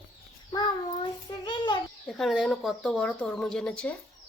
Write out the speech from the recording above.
এখানে দেখুন কত বড় তরমুজ এনেছে।